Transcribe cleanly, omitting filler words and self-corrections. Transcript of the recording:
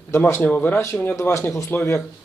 Домашнего выращивания в домашних условиях.